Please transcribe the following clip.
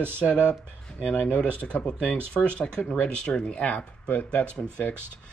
Set up, and I noticed a couple things. First, I couldn't register in the app, but that's been fixed.